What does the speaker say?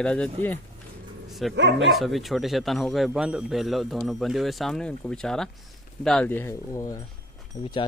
जाती है। सेक्टर में सभी छोटे शैतान हो गए बंद, बैल दोनों बंधे हुए सामने, उनको भी चारा डाल दिया है। वो अभी।